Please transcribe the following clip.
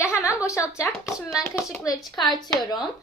Hemen boşaltacak. Şimdi ben kaşıkları çıkartıyorum.